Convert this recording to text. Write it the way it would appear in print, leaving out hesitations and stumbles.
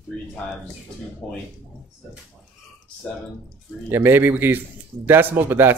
3 times 2.73. Yeah, maybe we could use decimals, but